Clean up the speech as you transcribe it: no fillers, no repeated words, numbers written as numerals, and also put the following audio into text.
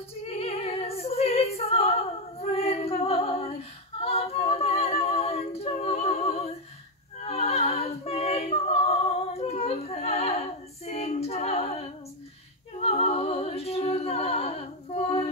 Dear sweet sovereign God of heaven and earth, have made known through passing times your true love for.